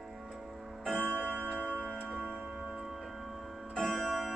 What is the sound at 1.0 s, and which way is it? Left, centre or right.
Tick-tock, left.